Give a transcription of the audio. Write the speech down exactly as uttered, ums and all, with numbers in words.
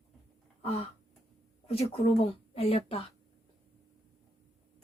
아, 구십구 로봉 날렸다.